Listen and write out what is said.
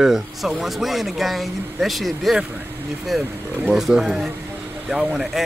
So once we in the game, that shit different. You feel me? Most definitely. Y'all want to